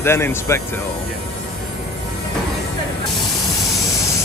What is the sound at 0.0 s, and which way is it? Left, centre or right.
Speech, centre.